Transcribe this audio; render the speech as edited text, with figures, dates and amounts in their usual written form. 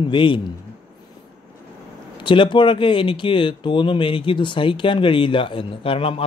Vain. ചിലപ്പോഴൊക്കെ എനിക്ക് തോന്നും എനിക്കിത് സഹിക്കാൻ കഴിയില്ല എന്ന്. കാരണം.